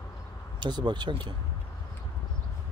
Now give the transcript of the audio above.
Nasıl bakacaksın ki?